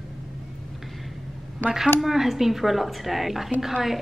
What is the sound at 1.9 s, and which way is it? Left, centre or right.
A woman's voice, centre.